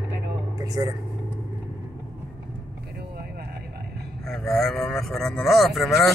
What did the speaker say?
Pero Tercera. Pero ahí va, ahí va, ahí va. Ahí va, ahí va mejorando. No, la primera.